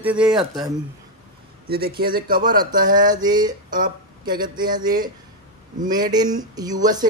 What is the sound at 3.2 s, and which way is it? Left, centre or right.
Speech, centre.